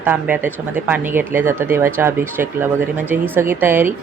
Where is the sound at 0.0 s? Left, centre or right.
Centre.